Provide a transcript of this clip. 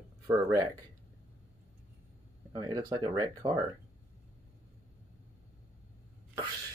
For a wreck. I mean, it looks like a wrecked car.